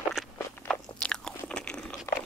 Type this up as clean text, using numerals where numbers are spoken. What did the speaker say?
(no speech)